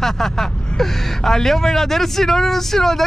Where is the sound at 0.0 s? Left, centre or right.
Centre.